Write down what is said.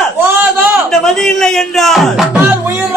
போதும். இந்த மதி இல்லை என்றால் உயிர்.